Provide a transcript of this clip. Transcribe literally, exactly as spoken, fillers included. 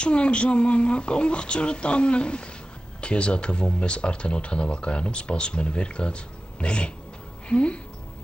Չունենք ժամանակ, ամբողջ օրը տանն ենք։ Քեզ ա թվում մեզ արդեն օդանավակայանում սպասում են վեր կաց։ Նելի։ Հմ։